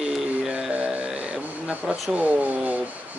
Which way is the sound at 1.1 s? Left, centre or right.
Centre.